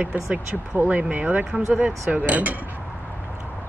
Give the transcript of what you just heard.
Like this like chipotle mayo that comes with it, so good.